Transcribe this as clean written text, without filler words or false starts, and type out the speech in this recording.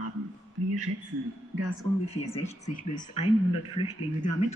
Wir schätzen, dass ungefähr 60 bis 100 Flüchtlinge damit